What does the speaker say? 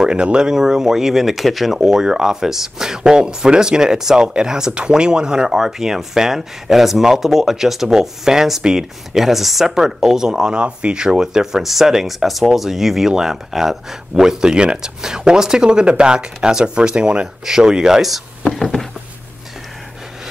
In the living room or even the kitchen or your office. Well, for this unit itself, it has a 2100 RPM fan. It has multiple adjustable fan speed. It has a separate ozone on-off feature with different settings, as well as a UV lamp with the unit. Well, let's take a look at the back as our first thing I want to show you guys.